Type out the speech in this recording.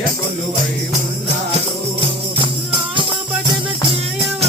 కొలువై ఉన్నారు. రామ భజన.